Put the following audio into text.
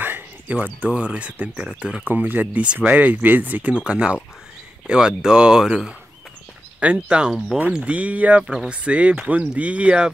Eu adoro essa temperatura, como eu já disse várias vezes aqui no canal. Eu adoro. Então, bom dia para você, bom dia.